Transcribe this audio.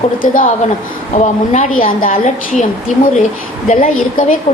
கொடுத்து தான் ஆகணும். அவள் முன்னாடி அந்த அலட்சியம், திமிரு இதெல்லாம் இருக்கவே.